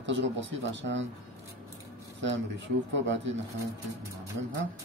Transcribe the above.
تجربة بسيطة عشان ثامر يشوفها، بعدين نحن ممكن نعممها.